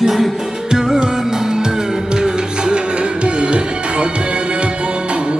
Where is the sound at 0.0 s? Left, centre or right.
Centre.